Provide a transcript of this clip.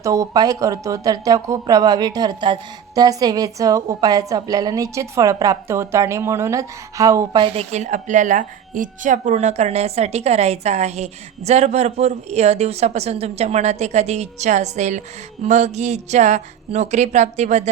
उपाय करतो तर त्या खूप प्रभावी ठरतात. त्या सेवेचं, उपायाचं आपल्याला निश्चित फळ प्राप्त होतं आणि म्हणूनच हा उपाय देखील आपल्याला इच्छा पूर्ण करण्यासाठी करायचा आहे. जर भरपूर दिवसापासून तुमच्या मनात एखादी इच्छा असेल, मग ही इच्छा नोकरी प्राप्तीबद्दल.